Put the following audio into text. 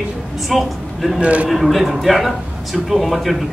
سوق للأولاد نتاعنا، surtout en matière de.